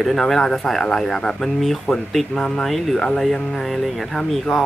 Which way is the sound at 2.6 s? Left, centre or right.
Centre.